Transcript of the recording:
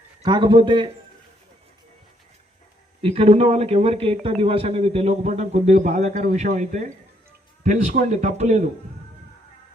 కాకపోతే ఇక్కడ ఉన్న వాళ్ళకి ఎవరికి ఏక్తా దివస్ అనేది తెలియకపోవడం కొద్దిగా బాధాకర విషయం. అయితే తెలుసుకోండి, తప్పులేదు.